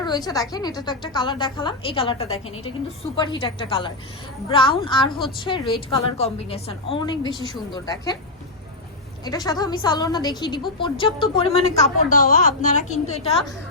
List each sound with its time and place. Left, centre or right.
0.0 s a woman's voice: centre
9.2 s a woman's voice: centre